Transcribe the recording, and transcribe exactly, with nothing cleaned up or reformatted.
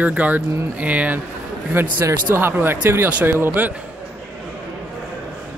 Garden and the convention center is still hopping with activity. I'll show you a little bit.